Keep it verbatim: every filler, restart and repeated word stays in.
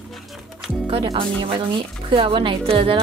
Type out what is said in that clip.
ก็เดี๋ยวเอานี้ไว้ตรงนี้เพื่อวันไหนเจอจะ